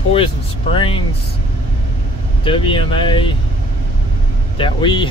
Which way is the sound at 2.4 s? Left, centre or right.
Centre.